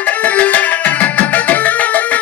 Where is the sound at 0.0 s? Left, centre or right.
Left.